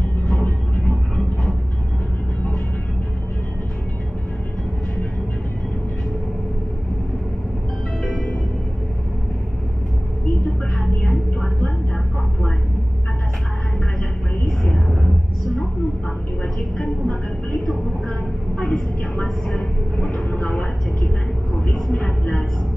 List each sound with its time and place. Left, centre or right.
0.3 s vehicle: left
10.8 s a sound: centre
14.6 s a sound: centre
16.8 s vehicle: left
18.6 s vehicle: left
19.2 s train: centre
20.0 s vehicle: left
21.9 s music: left